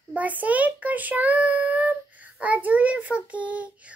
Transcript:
बस एक शाम जुल्फ की।